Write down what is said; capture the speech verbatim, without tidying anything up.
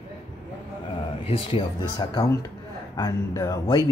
uh, history of this account and uh, why we.